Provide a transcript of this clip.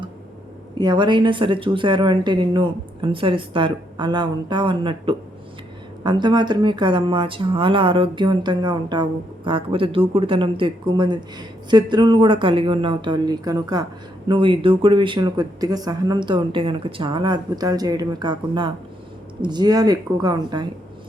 ఎవరైనా సరే చూశారు అంటే నిన్ను అనుసరిస్తారు. అలా ఉంటావు అన్నట్టు. అంత మాత్రమే కాదమ్మా, చాలా ఆరోగ్యవంతంగా ఉంటావు. కాకపోతే దూకుడుతనంతో ఎక్కువ మంది శత్రువులు కూడా కలిగి ఉన్నావు తల్లి. కనుక నువ్వు ఈ దూకుడు విషయంలో కొద్దిగా సహనంతో ఉంటే కనుక చాలా అద్భుతాలు చేయడమే కాకుండా విజయాలు ఎక్కువగా ఉంటాయి.